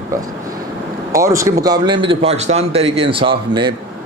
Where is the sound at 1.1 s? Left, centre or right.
Centre.